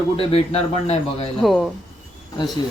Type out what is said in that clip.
कुठे भेटणार पण नाही बघायला. अशी.